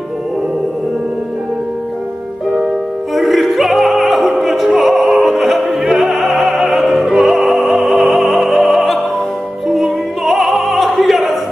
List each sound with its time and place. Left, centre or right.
3.2 s opera: centre